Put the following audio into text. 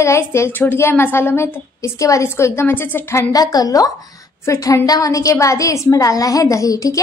Guys तेल छूट गया है मसालों में। तो इसके बाद इसको एकदम अच्छे से ठंडा कर लो। फिर ठंडा होने के बाद ही इसमें डालना है दही, ठीक है।